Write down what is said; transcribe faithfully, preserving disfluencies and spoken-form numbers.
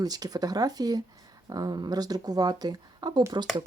Невеличкі фотографії роздрукувати, або просто.